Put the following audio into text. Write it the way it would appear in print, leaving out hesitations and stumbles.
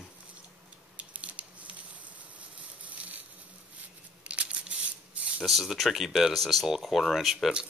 This is the tricky bit, is this little quarter inch bit.